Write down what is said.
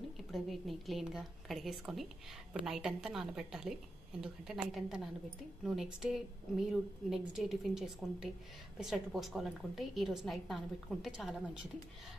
ఇప్పుడు వీటిని క్లీన్గా కడిగేసుకొని ఇప్పుడు నైట్ అంతా నానబెట్టాలి. ఎందుకంటే నైట్ అంతా నానబెట్టి మీరు next day tiffin చేసుకుంటే పెసరట్లు పోసుకోవాలనుకుంటే ఈరోజు నైట్ నానబెట్టుకుంటే చాలా మంచిది.